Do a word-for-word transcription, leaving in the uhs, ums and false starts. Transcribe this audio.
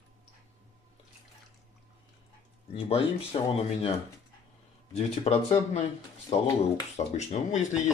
Не боимся, он у меня девятипроцентный, столовый уксус обычный. Ну, если есть.